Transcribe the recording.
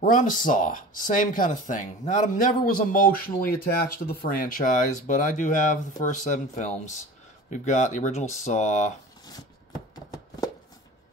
We're on to Saw. Same kind of thing. Never was emotionally attached to the franchise, but I do have the first 7 films. We've got the original Saw.